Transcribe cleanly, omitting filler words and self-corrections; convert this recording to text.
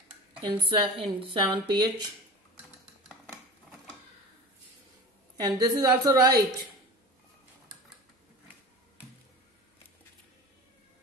In 7 pH. And this is also right.